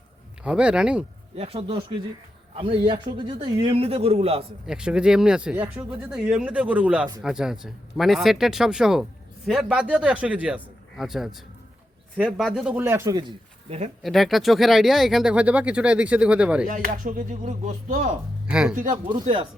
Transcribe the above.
হবে running? 110 KG. আমরা 100 KG তো এমনিতে গরুগুলো আছে। 100 কেজি এমনি আছে। 100 কেজি তো এমনিতে গরুগুলো আছে। আচ্ছা আচ্ছা, মানে সেট টেট সব সহ? সেট বাদ দিয়ে তো 100 কেজি আছে। আচ্ছা আচ্ছা। সেট বাদ দিয়ে তো গুলো 100 কেজি দেখেন। এটা একটা চোখের আইডিয়া, এখান থেকে হয়তো বা কিছুটা এদিক সেদিক হতে পারে। এই 100 কেজি গরু গোস্ত প্রতিটা গরুতে আছে।